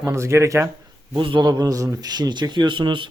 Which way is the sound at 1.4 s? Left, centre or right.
Right.